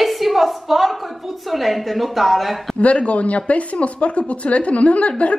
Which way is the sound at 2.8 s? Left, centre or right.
Left.